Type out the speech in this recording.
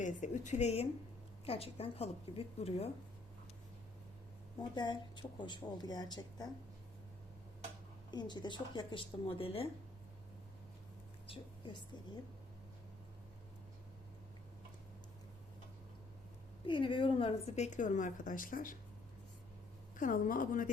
Bezle ütüleyeyim. Gerçekten kalıp gibi duruyor. Model çok hoş oldu gerçekten. İnci de çok yakıştı modele. Şöyle göstereyim. Beğeni ve yorumlarınızı bekliyorum arkadaşlar. Kanalıma abone